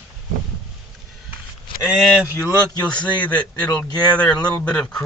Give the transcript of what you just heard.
And if you look, you'll see that it'll gather a little bit of